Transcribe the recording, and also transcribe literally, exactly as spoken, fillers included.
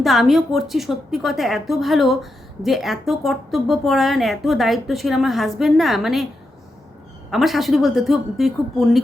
আমিও করছি। সত্যি কথা, এত ভালো যে এত কর্তব্যপরায়ণ, এত দায়িত্বশীল আমার হাজব্যান্ড না, মানে আমার শাশুড়ি বলতো, তুই খুব পুণ্যি।